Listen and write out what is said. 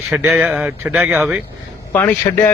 چھڈیا گیا ہووے۔ پانی چھڈیا۔